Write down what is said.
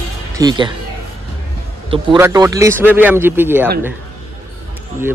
ठीक है, तो पूरा टोटली इसमें भी MGP किया आपने। ये।